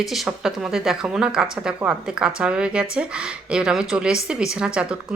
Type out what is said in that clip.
সবটা তোমাদের দেখাবো না, কাঁচা দেখো অর্ধেক কাঁচা হয়ে গেছে। এবার আমি চলে এসেছি বিছানা চাদরগুলো।